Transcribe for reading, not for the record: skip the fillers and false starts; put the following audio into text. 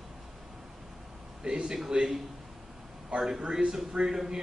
Basically, our degrees of freedom here.